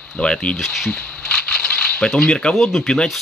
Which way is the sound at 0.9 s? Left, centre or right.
Left.